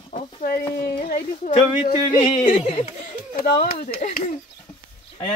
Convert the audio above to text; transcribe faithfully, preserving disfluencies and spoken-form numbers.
آفرین، خیلی خوب. تو می‌تونی. ادامه بده.